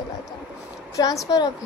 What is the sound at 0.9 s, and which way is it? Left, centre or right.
Speech, left.